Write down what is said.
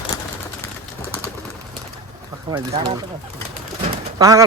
পাখা মারি দিছে। পাখা।